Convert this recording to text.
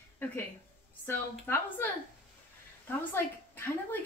Okay, so that was like kind of like